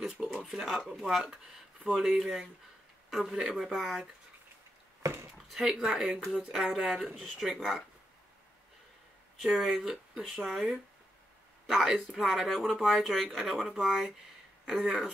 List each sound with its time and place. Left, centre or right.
0.3 s a sound: centre
0.7 s a man's voice: centre
5.0 s speech: right
5.5 s speech: centre
9.4 s speech: centre